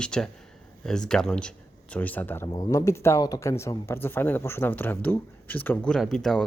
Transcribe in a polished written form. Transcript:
Zgarnąć coś za darmo. No BitDAO tokeny są bardzo fajne, poszły nawet trochę w dół, wszystko w górę, a BitDAO.